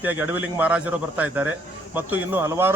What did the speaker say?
ಅಡವಿಲಿಂಗ ಮಹಾರಾಜರು ಬರ್ತಾ ಇದ್ದಾರೆ ಮತ್ತು ಇನ್ನು ಹಲವಾರು.